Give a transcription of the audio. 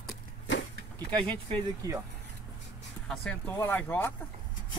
O que que a gente fez aqui, ó? Assentou a lajota.